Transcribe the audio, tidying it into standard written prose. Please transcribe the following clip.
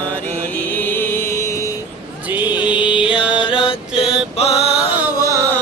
জিয়ারত পাওয়া।